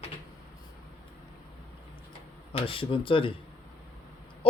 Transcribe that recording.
아, 10원짜리.